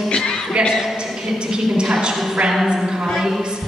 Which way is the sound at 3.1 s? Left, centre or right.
Centre.